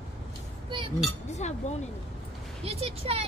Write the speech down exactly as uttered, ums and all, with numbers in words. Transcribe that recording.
This have bone in it. You should try.